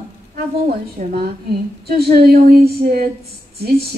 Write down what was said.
发疯文学吗？嗯，就是用一些极其。